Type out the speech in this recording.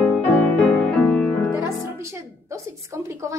I teraz robi się dosyć skomplikowanie.